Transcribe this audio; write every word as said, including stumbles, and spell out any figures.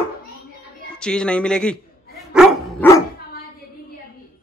चीज नहीं मिलेगी।